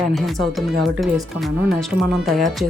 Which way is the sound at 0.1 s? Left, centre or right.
Centre.